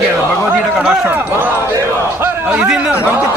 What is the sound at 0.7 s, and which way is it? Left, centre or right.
Speech, centre.